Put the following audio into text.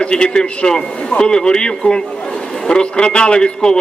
Тільки тим, що пили горівку, розкрадали військову.